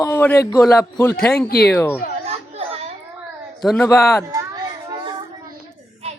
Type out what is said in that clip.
ওরে গোলাপ ফুল, thank you, ধন্যবাদ।